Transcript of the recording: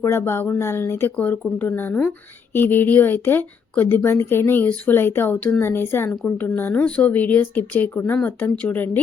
కూడా బాగుండాలని అయితే కోరుకుంటున్నాను. ఈ వీడియో అయితే కొద్ది మందికైనా యూస్ఫుల్ అయితే అవుతుందనేసి అనుకుంటున్నాను. So video skip చేయకుండా మొత్తం చూడండి.